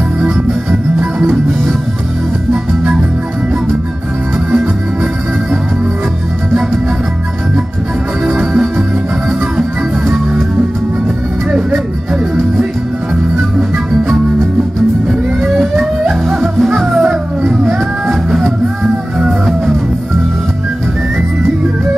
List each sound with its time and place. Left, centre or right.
8.3 s music: right
15.5 s music: centre